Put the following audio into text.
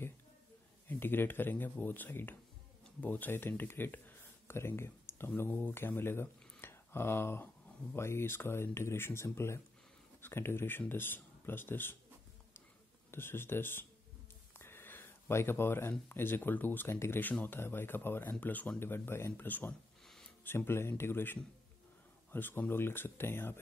Integrate करेंगे both side integrate करेंगे तो हम लोगों को क्या मिलेगा, y इसका इंटीग्रेशन सिंपल है, इसका integration this plus this, this is this, y का power n is equal to उसका इंटीग्रेशन होता है y का power n plus one divide by n plus one, simple है इंटीग्रेशन। और इसको हम लोग लिख सकते हैं यहाँ पे।